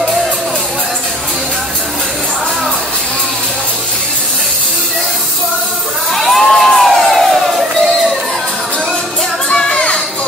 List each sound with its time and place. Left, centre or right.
6.1 s crowd: centre
9.5 s music: centre